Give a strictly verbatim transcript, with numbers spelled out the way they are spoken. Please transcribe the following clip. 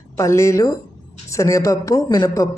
పల్లీలు, శనగపప్పు, మినపప్పు.